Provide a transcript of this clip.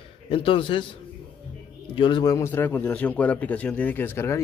Entonces, yo les voy a mostrar a continuación cuál aplicación tiene que descargar.